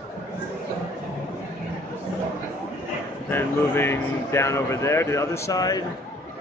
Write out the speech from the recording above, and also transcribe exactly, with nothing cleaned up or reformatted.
Then moving down over there to the other side.